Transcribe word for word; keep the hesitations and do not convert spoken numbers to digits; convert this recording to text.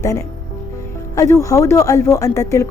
ಅದು ಹೌದೋ ಅಲ್ವೋ ಅಂತ ತಿಳ್ಕೊ.